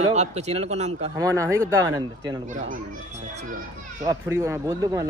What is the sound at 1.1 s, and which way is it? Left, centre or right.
Speech, centre.